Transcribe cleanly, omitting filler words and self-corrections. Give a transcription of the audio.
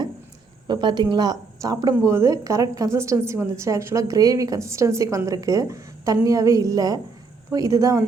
இப்போ பார்த்தீங்களா, சாப்பிடும்போது கரெக்ட் கன்சிஸ்டன்சி வந்துச்சு. ஆக்சுவலாக கிரேவி கன்சிஸ்டன்சிக்கு வந்திருக்கு, தண்ணியாகவே இல்லை. இப்போ இதுதான் வந்து.